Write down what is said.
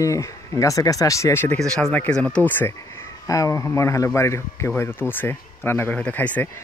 গাছের কাছে আসছি, এসে দেখি যে সাজনা কে যেন তুলছে, মনে হলো বাড়ির কেউ হয়তো তুলছে, রান্না করে হয়তো খাইছে।